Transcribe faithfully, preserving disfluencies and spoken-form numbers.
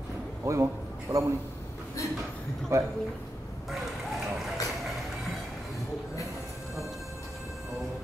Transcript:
Oi mo, wala mo ni. Baik.